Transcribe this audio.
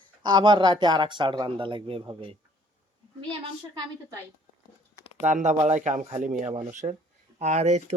আবার রাতে আর এক চাড় রান্দা লাগবে এভাবে। মেয়ে মানুষের কামই তো তাই। রান্দা বাড়াই কাম খালি মিয়া মানুষের। আর এই তো।